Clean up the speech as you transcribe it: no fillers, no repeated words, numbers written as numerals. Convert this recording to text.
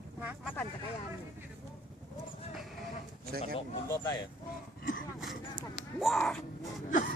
มาปั่นจักรยานอยู่ ใช่ครับ บนรถได้เหรอ ว้า